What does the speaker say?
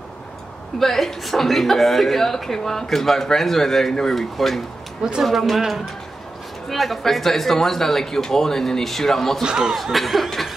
But somebody else to go. Okay, wow. Because my friends were there and they were recording. What's a Roman? Isn't like a It's the ones that like you hold and then they shoot out multiple.